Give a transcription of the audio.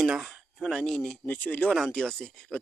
Na jño na nini, nuchu'e lio na Ndiose.